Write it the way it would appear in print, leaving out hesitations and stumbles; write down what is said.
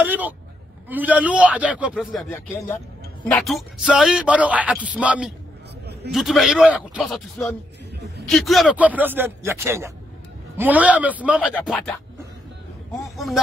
Karibu Mjaluo hajawahi kuwa president ya Kenya na tu saa hii bado hatusimami juu tumeibiwa ya kutosha, tusimami. Kikuyu amekuwa president ya Kenya, Mluya amesimama hajapata.